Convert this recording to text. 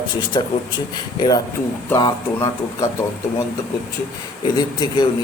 চেষ্টা করছে। এরা তুক তাক টোনা টোটকা তন্ত্রমন্ত্র করছে। এদের থেকেও।